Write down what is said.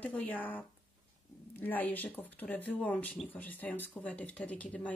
Dlatego ja dla jeżyków, które wyłącznie korzystają z kuwety wtedy, kiedy mają